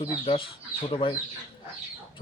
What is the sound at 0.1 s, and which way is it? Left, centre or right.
Speech, left.